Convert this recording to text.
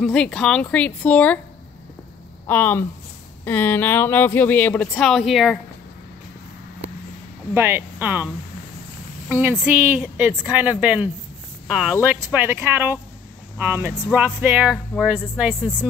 Complete concrete floor. And I don't know if you'll be able to tell here, but you can see it's kind of been licked by the cattle. It's rough there, whereas it's nice and smooth.